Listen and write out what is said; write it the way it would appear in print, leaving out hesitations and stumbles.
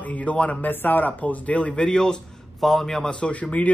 And you don't want to miss out. I post daily videos. Follow me on my social media.